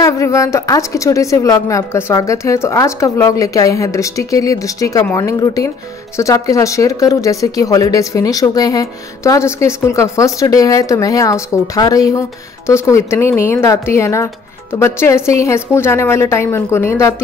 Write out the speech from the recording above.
Everyone, तो आज के छोटे से व्लॉग में आपका स्वागत है। तो आज का व्लॉग लेके आए हैं दृष्टि के लिए, दृष्टि का मॉर्निंग रूटीन सोचा आपके साथ शेयर करूं। जैसे कि हॉलीडेज फिनिश हो गए हैं तो आज उसके स्कूल का फर्स्ट डे है, तो मैं यहाँ उसको उठा रही हूँ। तो उसको इतनी नींद आती है ना, तो बच्चे ऐसे ही हैं, स्कूल जाने वाले टाइम में उनको नींद आती।